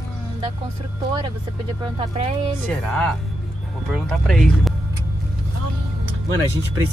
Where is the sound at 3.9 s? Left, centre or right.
Centre.